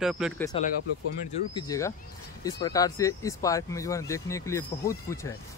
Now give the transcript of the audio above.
Plate कैसा लगा आप लोग कमेंट जरूर कीजिएगा। इस प्रकार से इस पार्क में जो है देखने के लिए बहुत कुछ है।